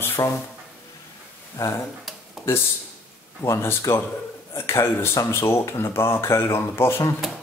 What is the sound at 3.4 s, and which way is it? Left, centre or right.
Speech, left.